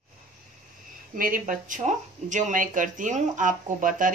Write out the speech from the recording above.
मेरे बच्चों, जो मैं करती हूँ आपको बता।